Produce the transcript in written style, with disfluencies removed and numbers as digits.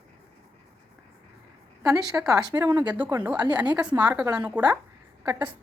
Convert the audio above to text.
ಕನಿಷ್ಕ ಕಾಶ್ಮೀರವನ್ನು ಗೆದ್ದುಕೊಂಡು ಅಲ್ಲಿ ಅನೇಕ ಸ್ಮಾರಕಗಳನ್ನು ಕೂಡ.